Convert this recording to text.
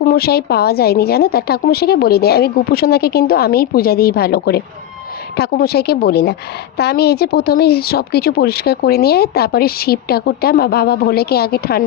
ঠাকুমশাই পাওয়া যায়নি জানো, তার ঠাকুমশাইকে বলিনি আমি, গোপুসোনাকে কিন্তু আমিই পূজা দিই ভালো করে, ঠাকুমশাইকে বলি না। তা আমি এই যে প্রথমেই সব কিছু পরিষ্কার করে নিয়ে তারপরে শিব ঠাকুরটা বা বাবা ভোলেকে আগে ঠান্ডা।